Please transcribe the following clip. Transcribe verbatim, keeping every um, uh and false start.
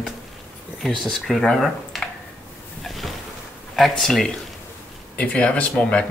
Use the screwdriver. Actually, if you have a small magnet,